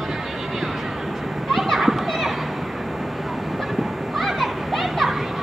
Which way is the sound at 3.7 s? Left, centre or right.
Centre.